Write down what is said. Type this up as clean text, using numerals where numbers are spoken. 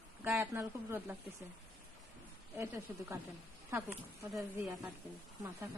গায়ে আপনার খুব রোদ লাগতেছে। এটা শুধু কাটেন, থাকুক, ওটা দিয়া কাটবেন মাথা।